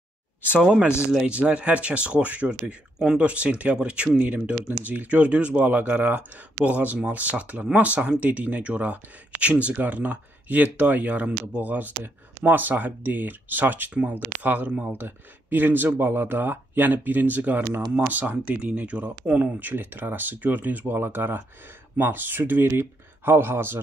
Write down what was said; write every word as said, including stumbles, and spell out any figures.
Salam əziz izləyicilər, hər kəs xoş gördük. on dörd sentyabr iki min iyirmi dördüncü il. Gördüyünüz bu alaqara boğaz mal satılır. Mal sahibi dediyinə görə ikinci qarına yeddi ay yarımdır, boğazdır. Mal sahibi deyir, sakit maldır, fağır maldır. Birinci balada, yəni birinci qarına mal sahibi dediyinə görə on on iki litr arası gördüyünüz bu alaqara mal süd verib. Hal-hazırda.